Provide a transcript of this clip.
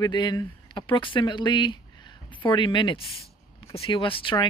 Within approximately 40 minutes, because he was trying.